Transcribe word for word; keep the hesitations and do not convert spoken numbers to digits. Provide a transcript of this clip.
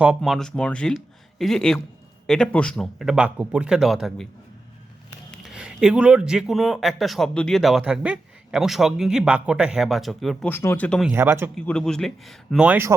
সব মানুষ মরণশীল। এই যে এটা প্রশ্ন, এটা বাক্য, পরীক্ষা দেওয়া থাকবে। এগুলোর যে কোনো একটা শব্দ দিয়ে দেওয়া থাকবে এবং সঙ্গে কি বাক্যটা হ্যাবাচক। এবার প্রশ্ন হচ্ছে তুমি হ্যাবাচক কী করে বুঝলে? নয়।